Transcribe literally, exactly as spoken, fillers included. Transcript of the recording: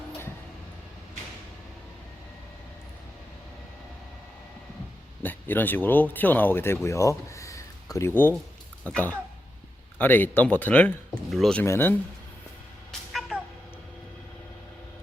네, 이런 식으로 튀어나오게 되고요. 그리고 아까 아래에 있던 버튼을 눌러주면은.